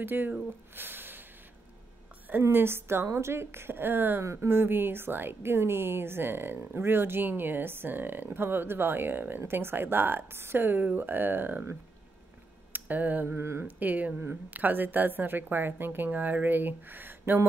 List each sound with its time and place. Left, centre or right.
0.0 s speech: right
0.7 s a sound: right
2.5 s a woman's voice: right
4.2 s a woman's voice: right
12.7 s speech: right
13.4 s speech: right
13.7 s speech: right
16.1 s speech: right